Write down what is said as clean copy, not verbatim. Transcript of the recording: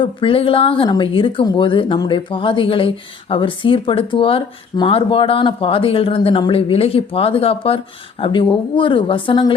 பிள்ளைகளாக நம்ம இருக்கும்போது நம்முடைய பாதைகளை அவர் சீர்படுத்துவார். மாறுபாடான பாதைகளிலிருந்து நம்மளை விலகி பாதுகாப்பார். அப்படி ஒவ்வொரு வசனங்களை.